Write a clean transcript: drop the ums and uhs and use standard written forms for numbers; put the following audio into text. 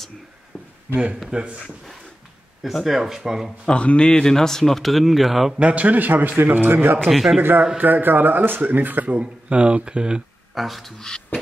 Nee, jetzt ist der auf Spannung. Ach nee, den hast du noch drin gehabt. Natürlich habe ich den noch drin gehabt, sonst wäre mir gerade alles in die Fresse geflogen. Ah, okay. Ach du Sch.